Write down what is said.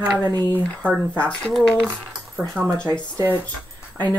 Have any hard and fast rules for how much I stitch. I know.